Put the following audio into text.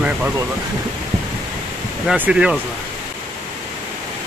Погода. Я серьезно.